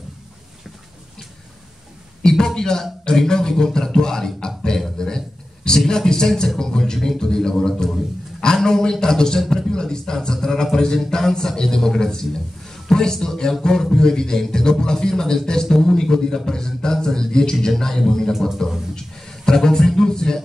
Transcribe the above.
I pochi rinnovi contrattuali a perdere, siglati senza il coinvolgimento dei lavoratori, hanno aumentato sempre più la distanza tra rappresentanza e democrazia. Questo è ancora più evidente dopo la firma del testo unico di rappresentanza del 10 gennaio 2014 tra Confindustria.